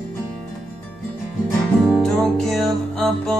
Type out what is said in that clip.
Don't give up.